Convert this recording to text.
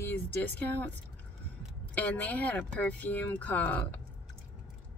These discounts, and they had a perfume called